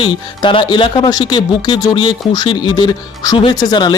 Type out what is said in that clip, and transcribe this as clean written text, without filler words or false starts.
তারা এলাকাবাসীকে বুকে জড়িয়ে খুশির ঈদের শুভেচ্ছা জানালেন।